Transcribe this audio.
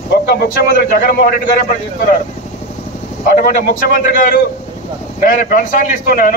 ఒక్క ముఖ్యమంత్రి జగన్మోహన్ రెడ్డి గారే ప్రశ్నిస్తున్నారు. అటువంటి ముఖ్యమంత్రి గారు నేను పెన్షన్లు ఇస్తున్నాను.